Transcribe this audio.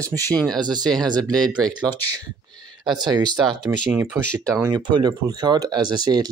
This machine, as I say, has a blade brake clutch. That's how you start the machine. You push it down, you pull your pull cord. As I say, it'll